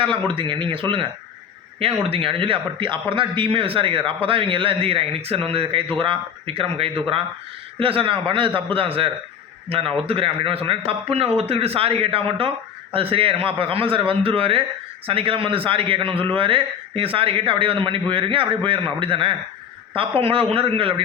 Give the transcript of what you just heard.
யாரெல்லாம் கொடுத்தீங்க நீங்கள் சொல்லுங்கள், ஏன் கொடுத்தீங்க அப்படின்னு சொல்லி அப்புறம் தான் டீமே விசாரிக்கிறார். அப்போ தான் இவங்க எல்லாம் எந்திக்கிறாங்க. நிக்சன் வந்து கை தூக்குறான், விக்ரம் கை தூக்குறான். இல்லை சார், நாங்கள் பண்ணது தப்பு தான் சார், நான் ஒத்துக்கிறேன் அப்படின்னு சொன்னேன். தப்புன்னு ஒத்துக்கிட்டு சாரி கேட்டால் மட்டும் அது சரியாயிருமா? அப்போ கமல் சார் வந்துடுவார், சனிக்கிழமை வந்து சாரி கேட்கணும்னு சொல்லுவார். நீங்கள் சாரி கேட்டு அப்படியே வந்து மன்னிப்பு போயிருங்க, அப்படியே போயிடணும், அப்படி தானே? தப்பை முதல்ல உணருங்கள்.